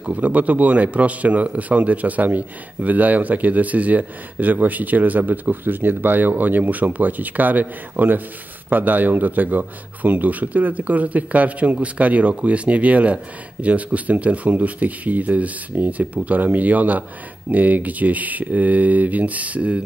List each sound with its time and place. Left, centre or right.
0.0 s speech: right